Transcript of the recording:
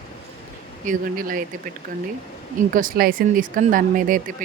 ఇదిగోండి, ఇలా అయితే పెట్టుకోండి. ఇంకో స్లైస్ని తీసుకొని దాని మీద అయితే.